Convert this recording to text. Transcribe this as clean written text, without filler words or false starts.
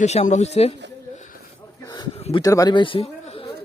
শেষে আমরা হচ্ছে বুইটার বাড়ি পাইছি।